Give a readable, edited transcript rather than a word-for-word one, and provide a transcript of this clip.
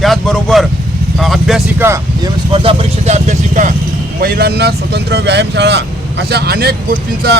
त्याचबरोबर अभ्यासिका, स्पर्धा परीक्षेच्या अभ्यासिका, महिलांना स्वतंत्र व्यायामशाळा अशा अनेक गोष्टींचा.